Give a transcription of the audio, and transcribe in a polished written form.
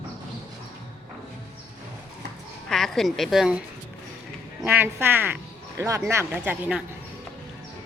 พาขึ้นไปเบิง งานฝ้ารอบนอกแล้วจ้ะพี่น้อง